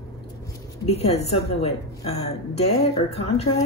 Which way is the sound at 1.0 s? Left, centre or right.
Left.